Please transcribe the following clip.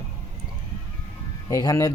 এখানে।